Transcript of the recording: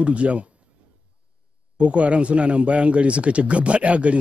Gudu jiya ma. Boko Haram suna nan bayan gari suka ci gaba ɗaya garin.